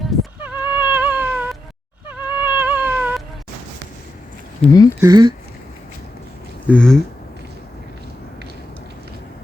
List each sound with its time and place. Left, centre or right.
0.0 s a sound: centre
0.9 s cat: centre
2.0 s a sound: centre
2.6 s cat: centre
4.6 s speech: centre
4.9 s speech: centre
6.7 s speech: centre